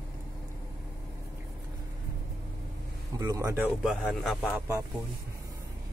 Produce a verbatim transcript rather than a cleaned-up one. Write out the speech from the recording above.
Belum ada ubahan apa-apa pun.